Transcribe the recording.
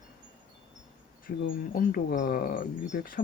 지금 온도가 203.